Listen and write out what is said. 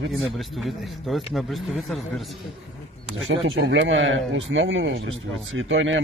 И на Брестовица. Тоест на Брестовица, разбира се. Защото проблема е основно в Брестовица и той не е.